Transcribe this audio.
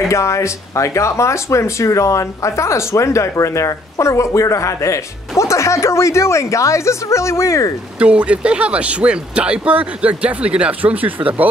Guys, I got my swimsuit on. I found a swim diaper in there. Wonder what weirdo had this. What the heck are we doing, guys? This is really weird. Dude, if they have a swim diaper, they're definitely going to have swimsuits for the both